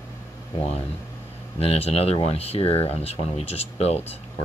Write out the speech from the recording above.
One. And then there's another one here on this one we just built, or